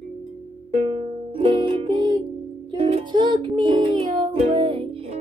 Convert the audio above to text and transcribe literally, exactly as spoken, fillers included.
Baby, you took me away.